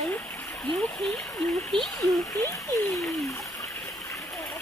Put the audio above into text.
Yuhi, yuhi, yuhi.